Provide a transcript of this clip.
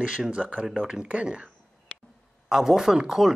Are carried out in Kenya. I've often called